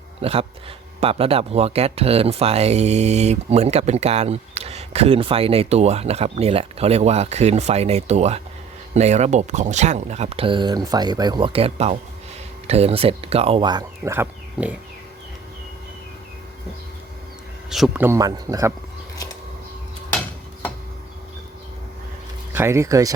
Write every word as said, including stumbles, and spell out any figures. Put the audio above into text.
นะครับ ปรับระดับหัวแก๊ส turn ไฟ เหมือนกับเป็นการ คืนไฟในตัวนะครับ นี่แหละเขาเรียกว่าคืนไฟในตัว ในระบบของช่างนะครับ turn ไฟไปหัวแก๊สเป่า turn เสร็จก็เอาวางนะครับนี่ ชุบน้ำมันนะครับ ใครที่เคย